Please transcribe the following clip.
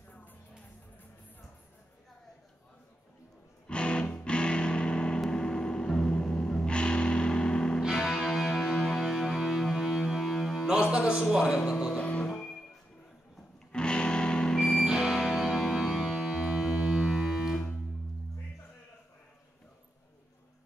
Nostako suorilta tota?